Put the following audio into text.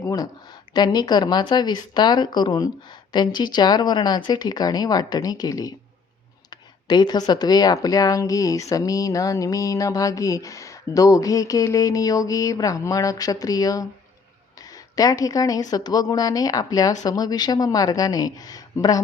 गुण त्यांनी कर्माचा विस्तार करून त्यांची चार वर्णाचे ठिकाणी वाटणी केली. तेथ सत्वे आपल्या अंगी समी न निमी न भागी दोघे केले नियोगी ब्राह्मण क्षत्रिय. त्या ठिकाणी सत्वगुणाने आपल्या समविषम मार्गाने.